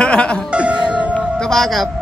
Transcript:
แต่ว่ากับ